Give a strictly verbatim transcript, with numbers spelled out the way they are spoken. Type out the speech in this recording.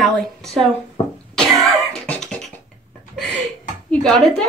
Alley. So, you got it there?